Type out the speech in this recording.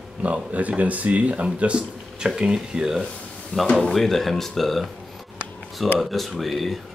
Now, as you can see, I'm just checking it here. Now I'll weigh the hamster. So I'll just weigh.